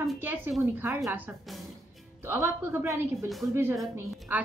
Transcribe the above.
हम कैसे वो निखार ला सकते हैं। तो अब आपको घबराने की बिल्कुल भी जरूरत नहीं है। आज।